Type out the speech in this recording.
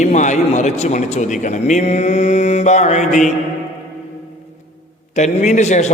മീമായി മറിച്ച് മണിച്ചോദിക്കണം. മിൻ ബഅദി. തൻവീന്റെ ശേഷം.